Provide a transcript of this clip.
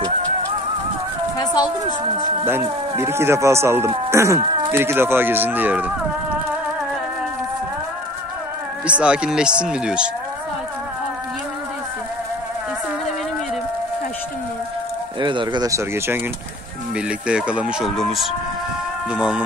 Sen saldın mı şimdi dışarı? Ben bir iki defa saldım. Bir iki defa gezindi yerde. Bir sakinleşsin mi diyorsun? Sakin. Al yemini desin. Desin bura benim yerim. Kaçtın mı? Evet arkadaşlar, geçen gün birlikte yakalamış olduğumuz dumanlı